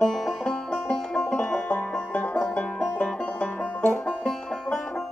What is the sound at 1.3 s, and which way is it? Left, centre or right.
Music, left.